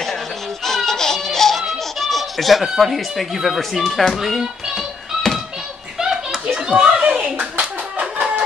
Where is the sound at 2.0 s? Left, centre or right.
Centre.